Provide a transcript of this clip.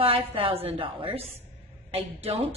$5,000. I don't